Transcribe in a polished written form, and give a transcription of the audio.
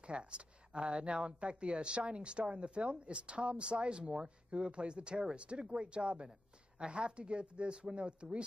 Cast. Now, in fact, the shining star in the film is Tom Sizemore, who plays the terrorist. Did a great job in it. I have to give this one, though, 3